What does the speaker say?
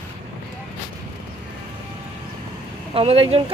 আমাদের একজন।